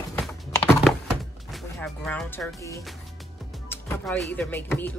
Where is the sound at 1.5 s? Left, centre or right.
Centre.